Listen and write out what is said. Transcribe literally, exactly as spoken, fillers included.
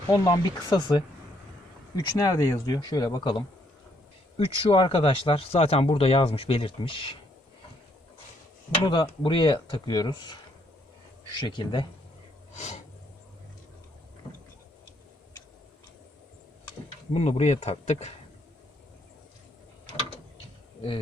Ondan bir kısası. üç nerede yazıyor? Şöyle bakalım. üç şu arkadaşlar. Zaten burada yazmış, belirtmiş. Bunu da buraya takıyoruz. Şu şekilde. Bunu da buraya taktık.